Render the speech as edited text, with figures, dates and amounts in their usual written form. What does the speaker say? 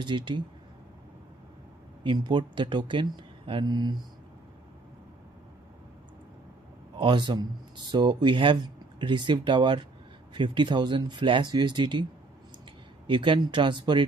USDT, import the token, and awesome. So we have received our 50,000 FlashUSDT. You can transfer it